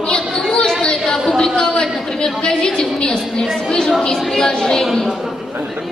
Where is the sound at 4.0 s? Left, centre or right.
Centre.